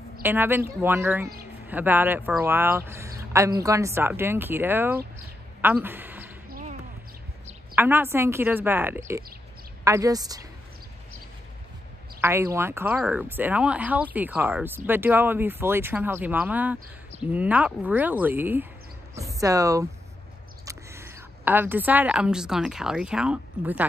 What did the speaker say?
And I've been wondering about it for a while. I'm going to stop doing keto. I'm not saying keto's bad. I want carbs and I want healthy carbs, but do I want to be fully trim healthy mama? Not really. So I've decided I'm just going to calorie count with